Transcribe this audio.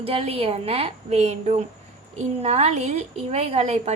முதலியன வேண்டும். இந்நாளில் இவைகளைப்.